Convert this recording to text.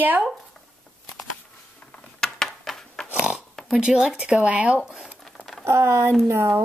Would you like to go out? No.